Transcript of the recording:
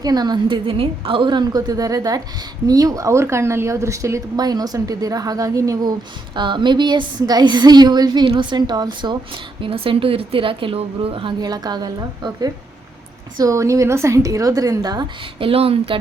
ನಾನು ಅಂತಿದ್ದೀನಿ. ಅವ್ರು ಅನ್ಕೋತಿದ್ದಾರೆ ದಟ್ ನೀವು ಅವ್ರ ಕಣ್ಣಲ್ಲಿ, ಅವ್ರ ದೃಷ್ಟಿಯಲ್ಲಿ ತುಂಬ ಇನ್ನೋಸೆಂಟ್ ಇದ್ದೀರಾ. ಹಾಗಾಗಿ ನೀವು, maybe yes guys, you will be innocent also. Innocent ಇರ್ತೀರಾ ಕೆಲವೊಬ್ಬರು, ಹಾಗೆ ಹೇಳೋಕ್ಕಾಗಲ್ಲ. ಓಕೆ, ಸೊ ನೀವು ಇನ್ನೋಸೆಂಟ್ ಇರೋದ್ರಿಂದ ಎಲ್ಲೋ ಒಂದು ಕಡೆ.